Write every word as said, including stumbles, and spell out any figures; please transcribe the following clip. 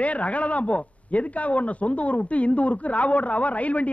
ரகலதான் போ. எதுக்காக உன்னை சொந்த ஊர் விட்டு இந்த ஊருக்கு ராவோட ராவா ரயில் வண்டி?